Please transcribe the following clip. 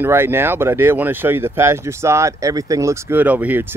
Right now, but I did want to show you the passenger side. Everything looks good over here too.